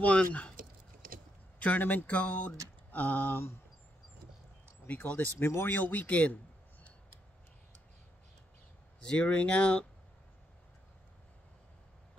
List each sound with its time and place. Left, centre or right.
0.0 s speech: left
1.6 s speech: left
4.8 s speech: left
5.4 s speech: left
5.8 s speech: left
9.0 s speech: left